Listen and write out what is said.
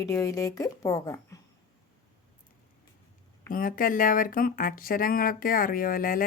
വീഡിയോയിലേക്ക് പോകാം. നിങ്ങൾക്കെല്ലാവർക്കും അക്ഷരങ്ങളൊക്കെ അറിയുമല്ലോ അല്ലേ?